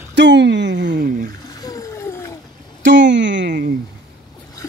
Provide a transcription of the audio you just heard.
Tum! Tum!